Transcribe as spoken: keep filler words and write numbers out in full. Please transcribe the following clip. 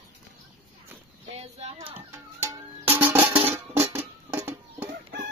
رضاها.